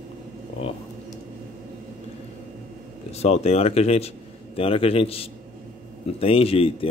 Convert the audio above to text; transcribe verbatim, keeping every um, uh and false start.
Ó. Pessoal, tem hora que a gente, tem hora que a gente não tem jeito, tem